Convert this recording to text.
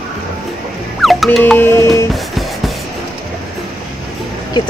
มี กิจ